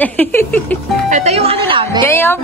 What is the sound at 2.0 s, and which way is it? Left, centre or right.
Speech, centre.